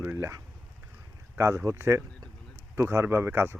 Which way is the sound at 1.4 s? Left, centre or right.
Right.